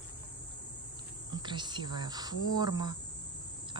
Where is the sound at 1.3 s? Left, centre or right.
Centre.